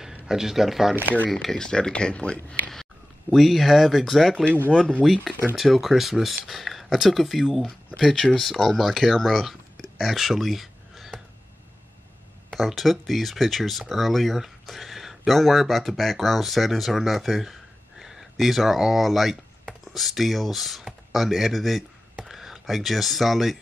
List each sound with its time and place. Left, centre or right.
0.3 s speech: centre
1.0 s speech: left
1.3 s speech: centre
2.7 s speech: centre
12.5 s speech: centre